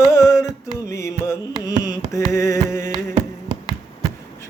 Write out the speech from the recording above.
তুমি মানতে।